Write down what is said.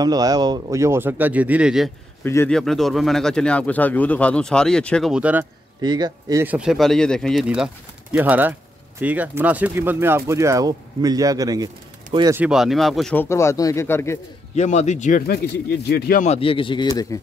हम लगाया हुआ और ये हो सकता है जेदी ले जाए, फिर जेदी अपने तौर पे। मैंने कहा चलिए आपके साथ व्यू दिखा दूँ। सारे अच्छे कबूतर हैं, ठीक है। एक सबसे पहले ये देखें, ये नीला, ये हरा है, ठीक है। मुनासिब कीमत में आपको जो है वो मिल जाया करेंगे, कोई ऐसी बात नहीं। मैं आपको शौक करवाता हूँ एक एक करके। ये मादी जेठ में किसी, ये जेठिया मादी है किसी के, ये देखें।